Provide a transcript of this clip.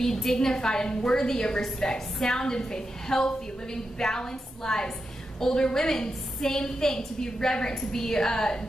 Dignified and worthy of respect, sound in faith, healthy, living balanced lives. Older women, same thing, to be reverent, to be